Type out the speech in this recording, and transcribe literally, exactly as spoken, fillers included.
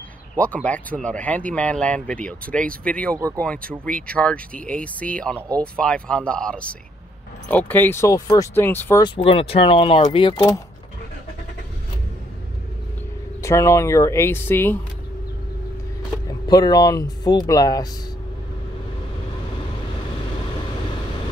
Welcome back to another Handyman Land video. Today's video, we're going to recharge the A C on an oh five Honda Odyssey. Okay, so first things first, we're gonna turn on our vehicle. Turn on your A C and put it on full blast.